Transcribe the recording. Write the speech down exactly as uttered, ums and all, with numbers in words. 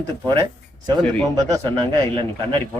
போகிறேன். செவன்த் போகும்போது தான் சொன்னாங்க, இல்லை நீ கண்ணாடி போட்டு.